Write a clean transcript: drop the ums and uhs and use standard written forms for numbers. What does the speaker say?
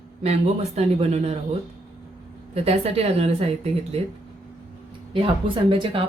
Mango मस्तानी बनवणार आहोत. तर त्यासाठी लागणारे साहित्य घेतलेत. हे हापूस आंब्याचे काप.